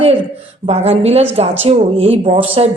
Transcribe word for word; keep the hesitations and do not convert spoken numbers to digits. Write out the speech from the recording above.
বাগানবিলাস গাছেও এই বর্ষায়।